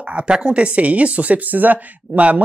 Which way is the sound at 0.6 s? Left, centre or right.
Right.